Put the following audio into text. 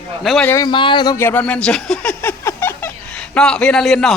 นึกว่าจะไม่มาสมเกียรติวันแมนโชว์ เนาะพี่นรินทร์เนาะ